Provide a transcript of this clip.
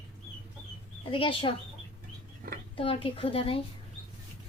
এদিকে এসো, তোমার কি ক্ষুধা নেই?